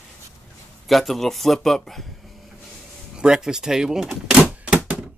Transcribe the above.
Got the little flip up breakfast table.